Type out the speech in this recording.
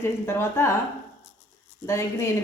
చేసిన తర్వాత దాని దగ్గర నేను.